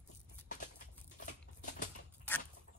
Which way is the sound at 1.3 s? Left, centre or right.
Left.